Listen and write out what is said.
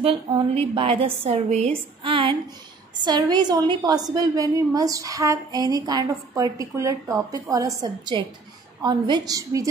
Only by the surveys, and survey is only possible when we must have any kind of particular topic or a subject on which we